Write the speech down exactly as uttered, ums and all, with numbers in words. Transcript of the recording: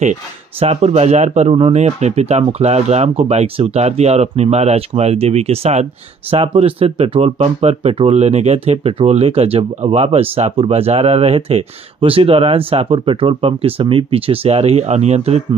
थे। शाहपुर बाजार पर उन्होंने अपने पिता मुखलाल राम को बाइक से उतार दिया और अपनी मां राजकुमारी देवी के साथ शाहपुर स्थित पेट्रोल पंप पर पेट्रोल लेने गए थे। पेट्रोल लेकर जब वापस शाहपुर बाजार आ रहे थे, उसी दौरान शाहपुर पेट्रोल पंप के समीप पीछे से आ रही अनियंत्रित।